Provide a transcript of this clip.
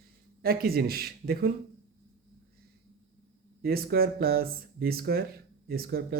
একই জিনিস দেখুন, A square plus B square, A square plus।